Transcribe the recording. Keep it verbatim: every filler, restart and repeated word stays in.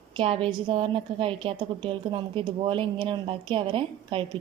Cabbage തോരനൊക്കെ കഴിക്കാത്ത കുട്ടികൾക്ക് നമുക്ക് ഇതുപോലെ ഇങ്ങനെ ഉണ്ടാക്കി അവരെ കഴിപ്പിക്കാം.